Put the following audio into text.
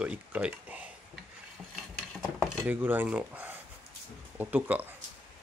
一回どれぐらいの音か。